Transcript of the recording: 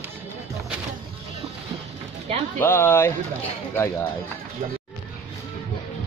Bye. Bye guys.